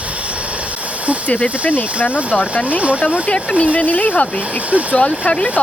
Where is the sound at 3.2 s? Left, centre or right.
Left.